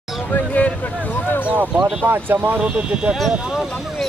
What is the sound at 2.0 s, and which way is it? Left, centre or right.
Speech, right.